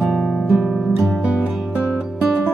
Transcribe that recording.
(no speech)